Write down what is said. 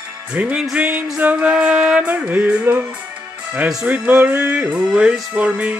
Dreaming dreams of Amarillo and sweet Marie who waits for me.